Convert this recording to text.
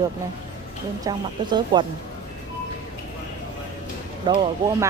Được này, bên trong mặc cái dớ quần. Đồ ở Walmart.